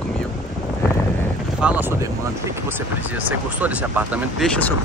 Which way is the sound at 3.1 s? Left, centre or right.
Centre.